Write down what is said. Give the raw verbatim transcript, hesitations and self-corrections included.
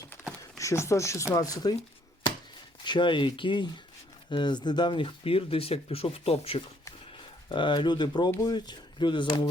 шістсот шістнадцятий чай, який е, з недавніх пір десь як пішов в топчик. Е, Люди пробують, люди замовляють.